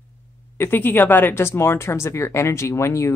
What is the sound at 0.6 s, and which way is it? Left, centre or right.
Speech, left.